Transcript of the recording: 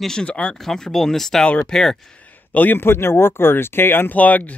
Technicians aren't comfortable in this style of repair. They'll even put in their work orders, okay, unplugged,